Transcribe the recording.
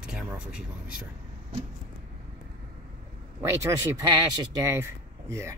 The camera off or she's going to be straight. Wait till she passes, Dave. Yeah.